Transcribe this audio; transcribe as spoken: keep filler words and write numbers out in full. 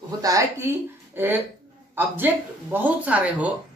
होता है कि ऑब्जेक्ट बहुत सारे हो।